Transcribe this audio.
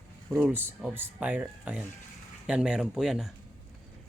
Rules of Spire. Ayan. Yan, meron po yan ha.